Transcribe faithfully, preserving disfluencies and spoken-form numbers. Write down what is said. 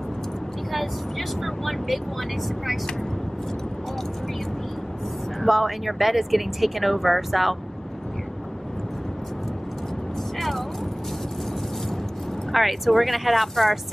Because just for one big one, it's the price for all three of these. So. Well, and your bed is getting taken over, so. Yeah. So. All right, so we're gonna head out for our